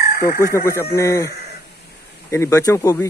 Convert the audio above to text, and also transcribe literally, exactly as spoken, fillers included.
तो कुछ ना कुछ अपने यानी बच्चों को भी।